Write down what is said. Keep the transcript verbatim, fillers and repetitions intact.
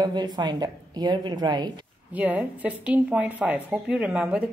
We'll find, here we'll write here fifteen point five. Hope you remember the